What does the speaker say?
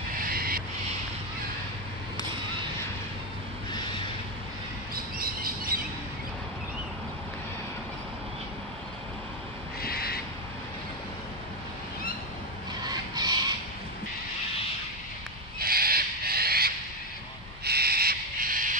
(no speech)